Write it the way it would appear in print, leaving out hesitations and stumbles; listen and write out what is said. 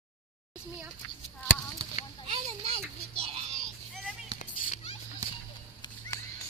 It's me, ah. And a nice.